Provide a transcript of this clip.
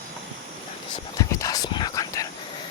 Nanti sa bandang itaas, mga kanter.